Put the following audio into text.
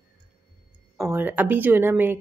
और अभी जो है ना मैं।